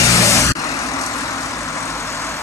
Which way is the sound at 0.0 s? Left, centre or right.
Left.